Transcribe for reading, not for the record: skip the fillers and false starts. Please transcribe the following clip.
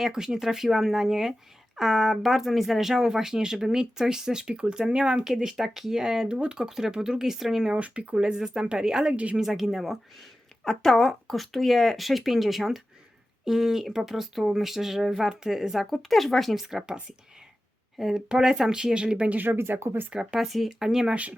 Jakoś nie trafiłam na nie, a bardzo mi zależało właśnie, żeby mieć coś ze szpikulcem. Miałam kiedyś takie dłutko, które po drugiej stronie miało szpikulec ze Stamperii, ale gdzieś mi zaginęło. A to kosztuje 6,50 i po prostu myślę, że warty zakup, też właśnie w Scrap Pasji. Polecam Ci, jeżeli będziesz robić zakupy w Scrap Pasji, a nie masz